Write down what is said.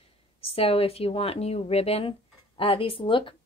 So if you want new ribbon, these look